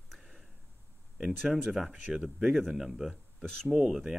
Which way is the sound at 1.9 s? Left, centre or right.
Centre.